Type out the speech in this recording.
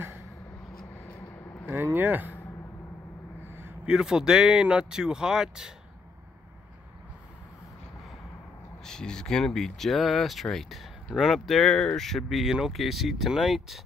And yeah, beautiful day, not too hot. She's gonna be just right. Run up there, should be an OKC tonight.